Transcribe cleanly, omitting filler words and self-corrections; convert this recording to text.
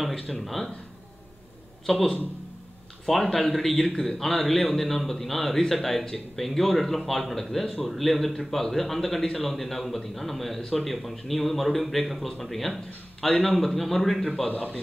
Next என்னன்னா, suppose fault already இருக்குது, ஆனால் ரிலே வந்து என்னன்னு பார்த்தீங்கன்னா ரீசெட் ஆயிடுச்சு. இப்போ எங்கேயோ ஒரு இடத்துல ஃபால்ட் நடக்குது, ஸோ ரிலே வந்து ட்ரிப் ஆகுது. அந்த கண்டிஷனில் வந்து என்ன ஆகும்னு பார்த்தீங்கன்னா, நம்ம எஸ்ஓடிஎஃப் ஃபங்க்ஷன் நீங்கள் வந்து மறுபடியும் பிரேக்கரை க்ளோஸ் பண்ணுறீங்க, அது என்ன ஆகும்னு பார்த்தீங்கன்னா மறுபடியும் ட்ரிப் ஆகுது. அப்படி.